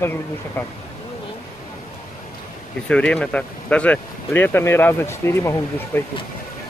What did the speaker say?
Хожу в душ, а как? И все время так. Даже летом и раза 4 могу в душ пойти.